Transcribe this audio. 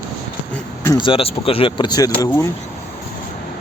Зараз покажу, як працює двигун.